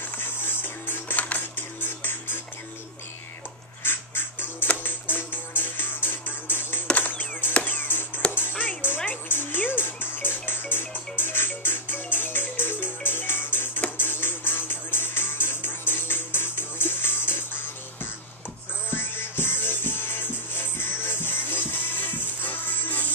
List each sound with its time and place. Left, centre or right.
0.2 s music: left
3.8 s music: left
18.9 s music: left